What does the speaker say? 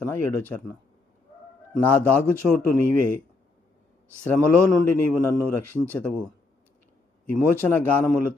7వ చరణం. నా దాగుచోటు నీవే, శ్రమలో నుండి నీవు నన్ను రక్షించెదవు. విమోచన గానములతో.